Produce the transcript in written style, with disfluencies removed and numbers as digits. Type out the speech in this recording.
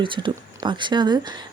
കുഴിച്ചിട്ടു. പക്ഷേ അത്